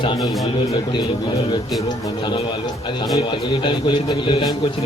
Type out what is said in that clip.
Channel వీడియోలు పెట్టిర్రు మన ఛానల్ వాళ్ళు. అది ఏ టైంకి వచ్చింది, ఏ టైంకి వచ్చింది.